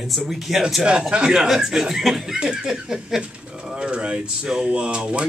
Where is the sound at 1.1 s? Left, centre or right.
Centre.